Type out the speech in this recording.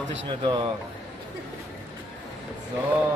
Ich mir doch. So.